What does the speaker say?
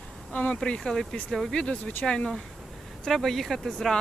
А ми приїхали після обіду, звичайно, треба їхати зранку.